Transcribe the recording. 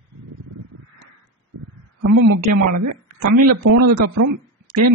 ரொம்ப முக்கியமானது. தண்ணியில் போனதுக்கப்புறம் தேன்.